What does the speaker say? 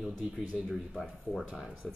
You'll decrease injuries by 4 times. That's